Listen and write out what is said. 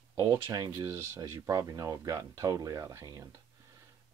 Oil changes, as you probably know, have gotten totally out of hand.